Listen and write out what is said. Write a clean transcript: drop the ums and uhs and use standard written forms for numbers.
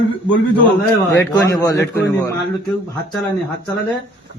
বলবি তো। লেট করে নি বল, লেট করে নি বল। মারলে কেউ হাত চালানি, হাত চালালে।